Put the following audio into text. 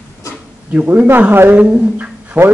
Die Römerhallen.